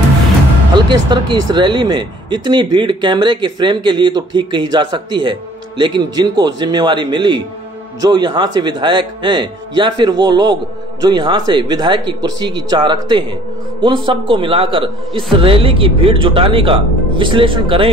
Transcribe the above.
हल्के स्तर की इस रैली में इतनी भीड़ कैमरे के फ्रेम के लिए तो ठीक कही जा सकती है, लेकिन जिनको जिम्मेवारी मिली, जो यहाँ से विधायक हैं या फिर वो लोग जो यहाँ से विधायक की कुर्सी की चाह रखते हैं, उन सबको मिलाकर इस रैली की भीड़ जुटाने का विश्लेषण करें।